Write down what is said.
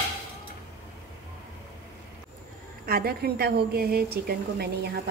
आधा घंटा हो गया है, चिकन को मैंने यहाँ।